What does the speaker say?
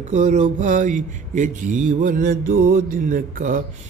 करो भाई, ये जीवन दो दिन का।